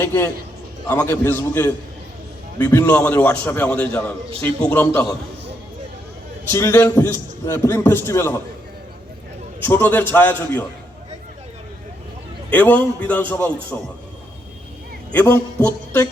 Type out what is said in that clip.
অনেকে আমাকে ফেসবুকে, বিভিন্ন আমাদের হোয়াটসঅ্যাপে আমাদের জানান, সেই প্রোগ্রামটা হবে। Children film festival হবে, ছোটদের ছায়াছবি হবে এবং বিধানসভা উৎসব হবে এবং প্রত্যেক।